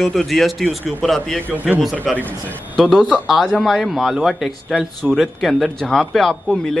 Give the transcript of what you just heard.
हो तो जीएसटी उसके ऊपर आती है क्योंकि वो सरकारी पीस है। तो दोस्तों आज हम आए मालवा टेक्सटाइल सूरत के अंदर, जहां पे आपको मिले।